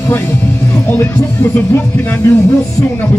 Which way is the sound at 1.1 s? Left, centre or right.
Left.